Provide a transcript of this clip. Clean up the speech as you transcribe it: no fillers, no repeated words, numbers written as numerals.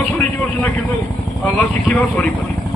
ସରିଯିବ ସିନା, କିନ୍ତୁ ପାଲା ଶିଖିବା ସରିବନି।